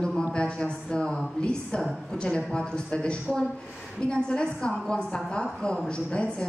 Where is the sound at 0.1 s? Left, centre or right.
Centre.